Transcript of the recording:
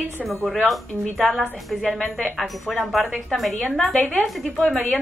Se me ocurrió invitarlas especialmente a que fueran parte de esta merienda. La idea de este tipo de merienda